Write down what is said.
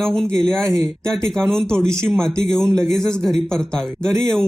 गेले आहे त्या ठिकाणून थोडीशी माती घेऊन लगेचच घरी परतावे. घरी येऊन.